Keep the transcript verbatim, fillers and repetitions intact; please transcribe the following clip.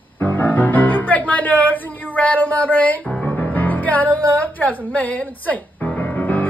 You break my nerves and you rattle my brain. You kind of love drives a man insane.